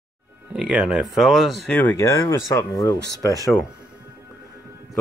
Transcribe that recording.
Here you go now, fellas. Here we go with something real special. The